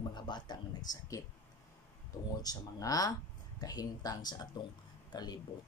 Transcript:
Mga bata nga nagsakit tungod sa mga kahimtang sa atong kalibutan.